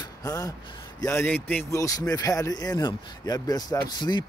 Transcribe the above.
Huh? Y'all ain't think Will Smith had it in him. Y'all better stop sleeping.